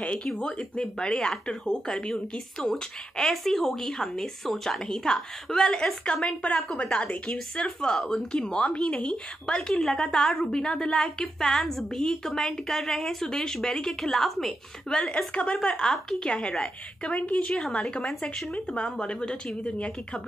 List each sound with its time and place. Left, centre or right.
0.0 s a woman's voice: left; by 14.5 s centre
14.9 s a woman's voice: centre
16.3 s speech: left
17.5 s a woman's voice: centre